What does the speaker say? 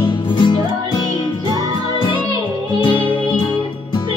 Jolene, Jolene.